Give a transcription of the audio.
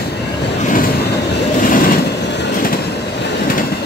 (no speech)